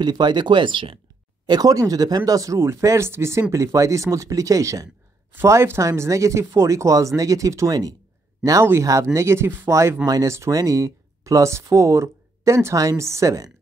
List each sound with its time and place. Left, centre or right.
0.0 s speech: right
1.4 s speech: right
5.3 s speech: right
9.1 s speech: right